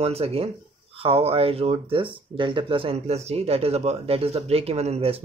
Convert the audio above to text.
Once again, how I wrote this delta plus n plus g, that is the break-even investment.